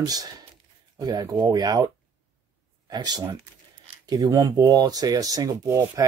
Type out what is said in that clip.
Look at that, go all the way out. Excellent. Give you one ball. It's a single ball peg.